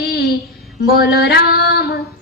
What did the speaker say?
बोलो Ram.